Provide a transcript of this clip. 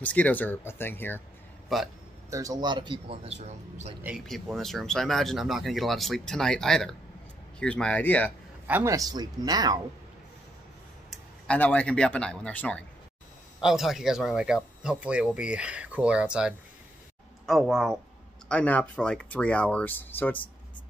Mosquitoes are a thing here, but there's a lot of people in this room. There's like 8 people in this room, so I imagine I'm not going to get a lot of sleep tonight either. Here's my idea. I'm going to sleep now, and that way I can be up at night when they're snoring. I will talk to you guys when I wake up. Hopefully it will be cooler outside. Oh wow, I napped for like 3 hours, so it's